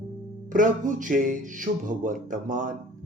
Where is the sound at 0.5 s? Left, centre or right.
Right.